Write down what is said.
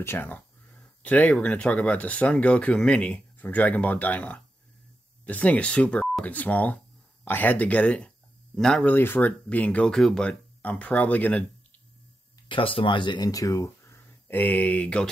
The channel. Today we're going to talk about the Son Goku Mini from Dragon Ball Daima. This thing is super fucking small. I had to get it. Not really for it being Goku, but I'm probably going to customize it into a Goten.